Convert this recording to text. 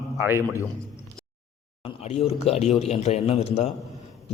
அடைய முடியும். அடியோருக்கு அடியோர் என்ற எண்ணம் இருந்தால்.